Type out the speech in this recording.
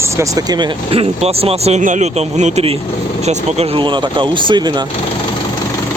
З такими пластмасовим нальотом внутрі. Зараз покажу, вона така усилена.